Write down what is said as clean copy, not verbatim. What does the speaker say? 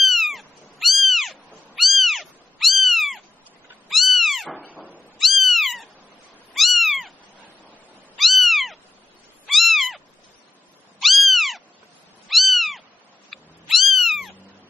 (no speech)